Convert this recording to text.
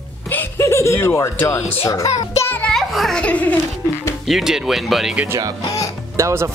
You are done, sir. Dad, I won. You did win, buddy. Good job. That was a